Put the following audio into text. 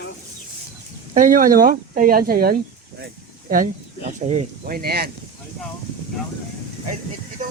Ayun yung ano mo? Sa'yo yan, sa'yo yan. Yan. Ah, sa'yo eh. Buhay na yan. Ay, ito.